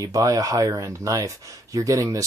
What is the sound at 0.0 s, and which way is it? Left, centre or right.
Speech, right.